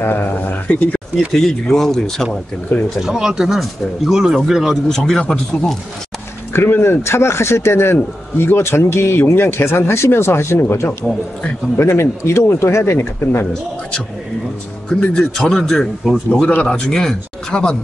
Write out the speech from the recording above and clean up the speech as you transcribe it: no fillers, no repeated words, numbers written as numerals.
이게 되게 유용하거든요, 차박할 때는. 그러니까요. 차박할 때는 이걸로 연결해가지고 전기장판도 쓰고. 그러면은 차박하실 때는 이거 전기 용량 계산하시면서 하시는 거죠? 네. 왜냐면 이동을 또 해야 되니까 끝나면. 그쵸. 근데 이제 저는 이제 여기다가 나중에 카라반.